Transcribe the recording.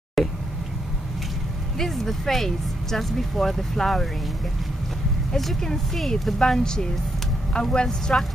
This is the phase just before the flowering. As you can see, the bunches are well structured.